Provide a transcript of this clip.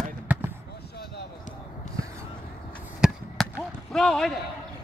Bravo, haydi.